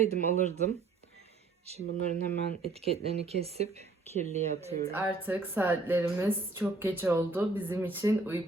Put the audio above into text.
Alırdım. Şimdi bunların hemen etiketlerini kesip kirliye atıyorum. Artık saatlerimiz çok geç oldu. Bizim için uyku.